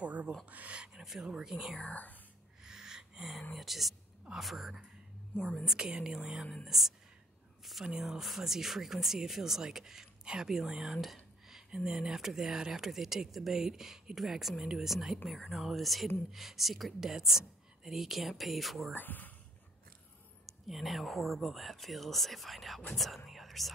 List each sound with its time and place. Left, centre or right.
0.0 s a sound: right
0.5 s speech: right
0.9 s a sound: centre
1.2 s speech: centre
1.8 s speech: left
2.6 s gasp: centre
3.5 s speech: centre
18.9 s speech: left
20.4 s speech: centre